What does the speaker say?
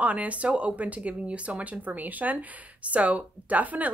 Honest, so open to giving you so much information. So definitely.